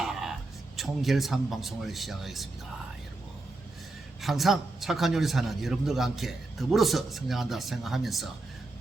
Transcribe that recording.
총결산 방송을 시작하겠습니다. 여러분, 항상 착한 요리사는 여러분들과 함께 더불어서 성장한다 생각하면서.